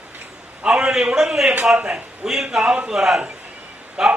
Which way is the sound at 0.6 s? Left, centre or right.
Centre.